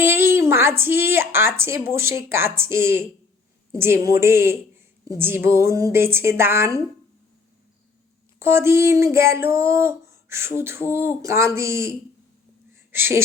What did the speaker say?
সেই মাঝি আছে বসে কাছে, যে মোরে জীবন দেছে দান। কদিন গেল শুধু কাঁদি।